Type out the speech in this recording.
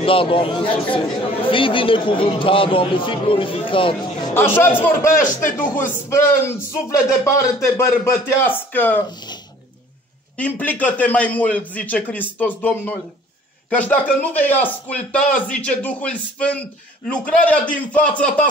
Da, Doamne Iisuse, fii binecuvântat, Doamne, fii glorificat. Așa-ți vorbește Duhul Sfânt, suflet de parte bărbătească. Implică-te mai mult, zice Hristos Domnul. Căci dacă nu vei asculta, zice Duhul Sfânt, lucrarea din fața ta.